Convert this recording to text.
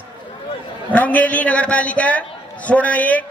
रङ्गेली नगरपालिका 16-1।